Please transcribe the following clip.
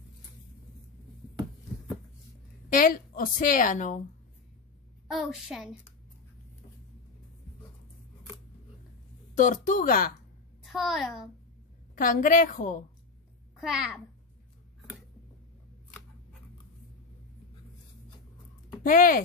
El océano. Ocean. Tortuga. Turtle. Cangrejo. Crab. Pez.